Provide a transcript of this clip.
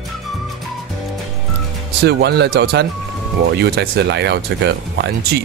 吃完了早餐，我又再次来到这个玩具。